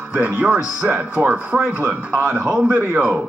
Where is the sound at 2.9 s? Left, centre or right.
Centre.